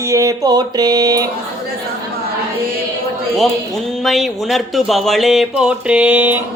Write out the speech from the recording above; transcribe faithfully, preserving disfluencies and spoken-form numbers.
போற்றே. ஓம் உண்மை உணர்த்துபவளே போற்றே.